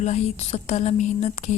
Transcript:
तुलाही स्वतःला मेहनत घे.